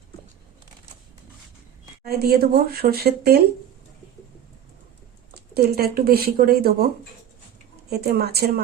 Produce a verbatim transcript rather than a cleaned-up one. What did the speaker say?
তাই দিয়ে দেবো সর্ষের তেল। তেলটা একটু বেশি করেই দেবো, এতে মাছের।